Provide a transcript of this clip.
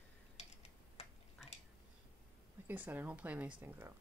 Like I said, I don't plan these things out.